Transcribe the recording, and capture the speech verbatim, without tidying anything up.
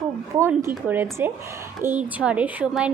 বোন কি করেছে, এই ঝড়ের সময়।